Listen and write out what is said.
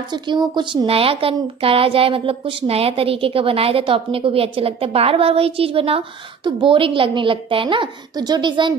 चुकी हूँ, कुछ नया करा जाए, मतलब कुछ नया तरीके का बनाया जाए तो अपने को भी अच्छा लगता है। बार बार वही चीज़ बनाओ तो बोरिंग लगने लगता है ना। तो जो डिज़ाइन।